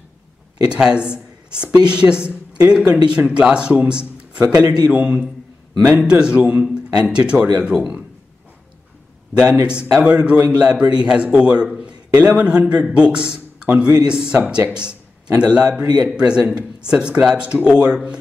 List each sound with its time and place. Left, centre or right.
0.7 s a woman's voice: centre
9.4 s a man's voice: centre